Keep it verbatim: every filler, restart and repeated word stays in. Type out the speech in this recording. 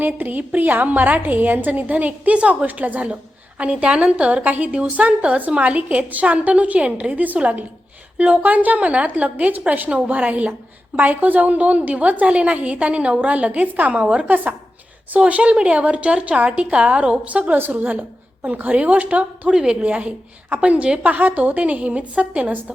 अभिनेत्री प्रिया मराठे यांचं निधन एकतीस ऑगस्टला झालं आणि त्यानंतर काही दिवसांतच मालिकेत शांतनूची एंट्री दिसू लागली. लोकांच्या मनात लगेच प्रश्न उभा राहिला, बायको जाऊन दोन दिवस झाले नाहीत आणि नवरा लगेच कामावर कसा? सोशल मीडियावर चर्चा, टीका, आरोप सगळं सुरू झालं. पण खरी गोष्ट थोडी वेगळी आहे. आपण जे पाहतो ते नेहमीच सत्य नसतं.